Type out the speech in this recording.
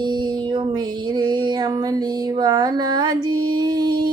ओ मेरे अमली वाला जी।